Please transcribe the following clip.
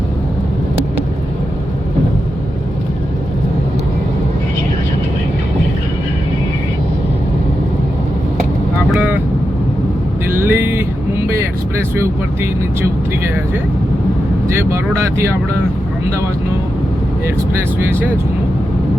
આપણે Delhi Mumbai express way ઉપરથી નીચે ઉતરી ગયા છે, જે બરોડાથી આપણે અમદાવાદનો એક્સપ્રેસ વે છે જૂનો.